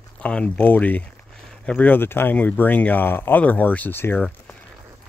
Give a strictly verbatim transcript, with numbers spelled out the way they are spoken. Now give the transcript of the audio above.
On Bodie. Every other time we bring uh, other horses here,